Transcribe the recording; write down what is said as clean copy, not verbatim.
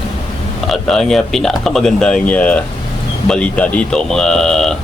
At ang pinakamagandang balita dito, mga